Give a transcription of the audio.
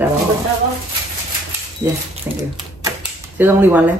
Yeah, thank you. There's only one left.